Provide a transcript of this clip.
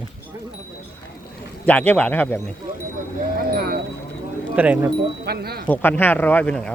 อยากแก้บาทนะครับแบบนี้ เท่าไหร่นะครับ 6,500เป็นหนึ่ง